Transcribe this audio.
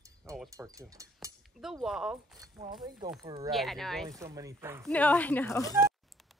Oh, what's part two? The wall. Well, they go for a ride. Yeah, I know. There's only so many things. No, I know.